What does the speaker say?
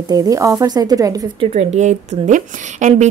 అయితే ఇది ఆఫర్స్ అయితే 25th 28th ఉంది. అండ్.